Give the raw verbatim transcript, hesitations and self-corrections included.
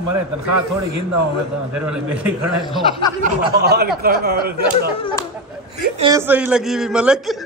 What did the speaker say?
मरे तनख्वाह थोड़ी गिनदा हूं मैं तो तेरे वाले बेली खड़े तो। ए सही लगी भी मलिक।